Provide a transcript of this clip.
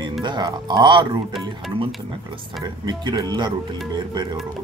ಆ ರೂಟಲ್ಲಿ ಹನುಮಂತನ ಕಳಿಸ್ತಾರೆ. ಮಿಕ್ಕಿರೋ ಎಲ್ಲ ರೂಟಲ್ಲಿ ಬೇರೆ ಬೇರೆಯವರು.